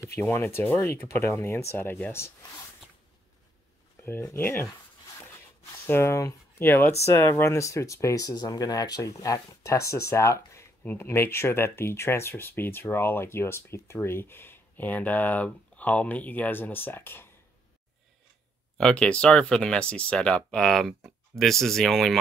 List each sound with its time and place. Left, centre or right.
0.1 s speech: left
4.4 s speech: left
5.9 s speech: left
10.8 s speech: left
11.1 s speech: left
18.8 s speech: centre